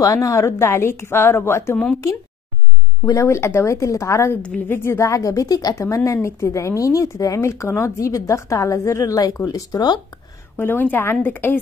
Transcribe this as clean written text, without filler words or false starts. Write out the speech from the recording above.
وأنا هرد عليكي في أقرب وقت ممكن. ولو الأدوات اللي اتعرضت في الفيديو ده عجبتك، أتمنى انك تدعميني وتدعمي القناة دي بالضغط على زر اللايك والاشتراك. ولو انت عندك اي.